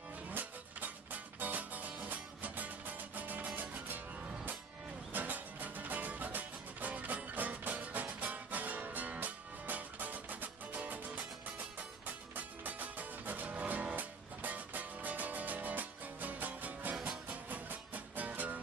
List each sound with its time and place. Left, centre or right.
0.3 s music: right
5.1 s music: right